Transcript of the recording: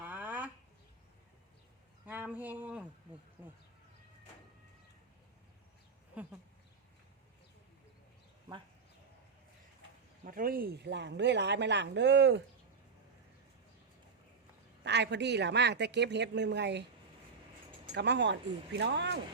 งามแฮง นี่ นี่ มา มาลุย ล้างเด้อ หลายไม่ล้างเด้อ ตายพอดีล่ะ มาแต่เก็บเห็ดเมื่อยๆ ก็มาฮอดอีกพี่น้อง